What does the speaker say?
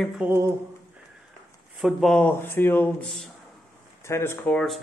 Pool, football fields, tennis courts.